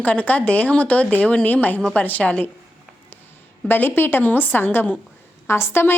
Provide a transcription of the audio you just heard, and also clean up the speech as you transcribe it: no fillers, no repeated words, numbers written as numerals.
కనుక దేహముతో దేవుణ్ణి మహిమపరచాలి. బలిపీఠము సంఘము. అస్తమయ.